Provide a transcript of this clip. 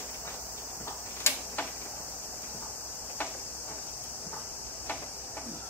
(no speech)